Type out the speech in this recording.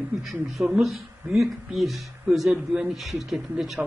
Üçüncü sorumuz, büyük bir özel güvenlik şirketinde çalışan.